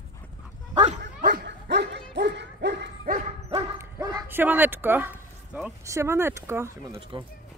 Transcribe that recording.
Siemaneczko. Co? Siemaneczko. Siemaneczko.